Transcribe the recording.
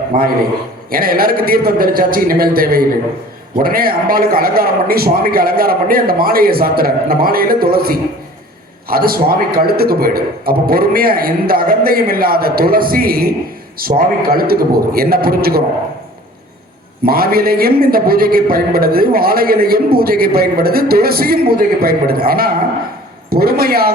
மாயிலை. ஏன்னா எல்லாருக்கும் தீர்த்தம் தெளிச்சாச்சு, இனிமேல் தேவையில்லை. உடனே அம்பாளுக்கு அலங்காரம் பண்ணி சுவாமிக்கு அலங்காரம் பண்ணி அந்த மாலையை சாத்துறார். அந்த மாலையில துளசி, அது சுவாமி கழுத்துக்கு போயிடுது. அப்ப பொறுமையா எந்த அகந்தையும் இல்லாத துளசி சுவாமி கழுத்துக்கு போகுது. என்ன புரிஞ்சுக்கிறோம்? மாவிலையும் இந்த பூஜைக்கு பயன்படுது, வாழை இலையும் பூஜைக்கு பயன்படுது, துளசியும் பூஜைக்கு பயன்படுது. ஆனா பொறுமையாக.